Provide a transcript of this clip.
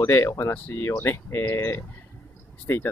でお話をね、していた